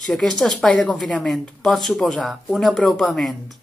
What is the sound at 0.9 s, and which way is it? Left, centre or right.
Speech, centre.